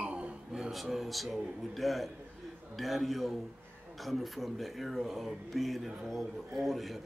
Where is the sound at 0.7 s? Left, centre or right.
Centre.